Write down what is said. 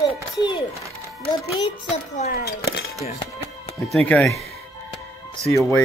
To the pizza place. Yeah. I think I see a way.